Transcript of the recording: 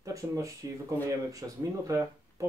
Te czynności wykonujemy przez minutę. Po